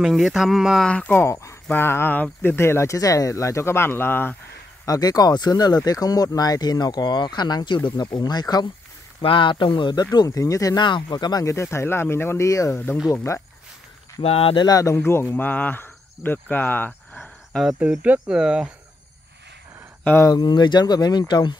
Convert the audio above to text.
Mình đi thăm cỏ và tiện thể là chia sẻ lại cho các bạn là cái cỏ sươn LT01 này thì nó có khả năng chịu được ngập úng hay không và trồng ở đất ruộng thì như thế nào. Và các bạn có thể thấy là mình đang còn đi ở đồng ruộng đấy. Và đây là đồng ruộng mà được từ trước người dân của bên mình trồng.